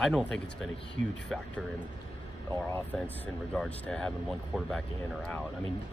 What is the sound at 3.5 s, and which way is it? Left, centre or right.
Speech, centre.